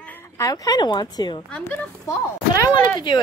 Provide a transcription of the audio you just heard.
I kind of want to. I'm gonna fall. But I wanted to do it.